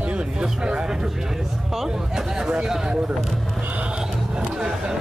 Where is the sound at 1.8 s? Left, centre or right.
Centre.